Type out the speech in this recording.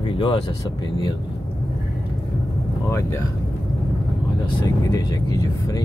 Maravilhosa essa Penedo. Olha, olha essa igreja aqui de frente.